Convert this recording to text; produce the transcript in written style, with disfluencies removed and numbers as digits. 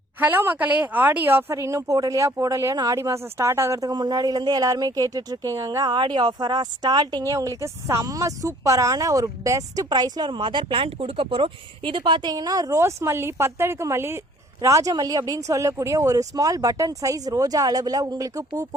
Hello மக்களே, ஆடி offer இன்னும் போடலையா போடலையான்னு ஆடி மாதம் ஸ்டார்ட் ஆகிறதுக்கு முன்னாடியிலேருந்தே எல்லாருமே கேட்டுட்ருக்கீங்க. ஆடி ஆஃபராக ஸ்டார்டிங்கே உங்களுக்கு செம்ம சூப்பரான ஒரு பெஸ்ட் ப்ரைஸில் ஒரு மதர் பிளான்ட் கொடுக்க போகிறோம். இது பார்த்தீங்கன்னா ரோஸ் மல்லி, பத்தடுக்கு மல்லி, ராஜமல்லி அப்படின்னு சொல்லக்கூடிய ஒரு small button size ரோஜா அளவில் உங்களுக்கு பூ.